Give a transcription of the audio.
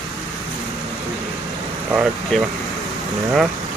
Okey bang. Ni ya.